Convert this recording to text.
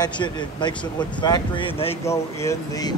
It makes it look factory, and they go in the